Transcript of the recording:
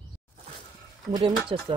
물에 묻혀서.